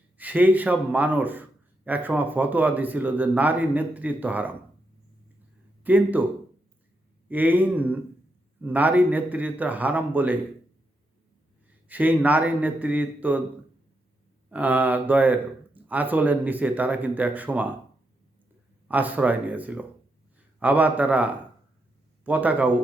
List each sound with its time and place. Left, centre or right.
0.2 s a man's voice: centre
5.8 s a man's voice: centre
7.3 s a man's voice: centre
11.9 s a man's voice: centre
14.5 s a man's voice: centre
18.9 s a man's voice: centre